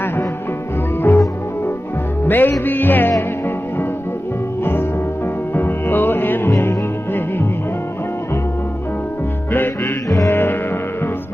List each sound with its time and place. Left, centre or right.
1.1 s music: left
2.2 s music: left
5.5 s music: left
9.5 s music: left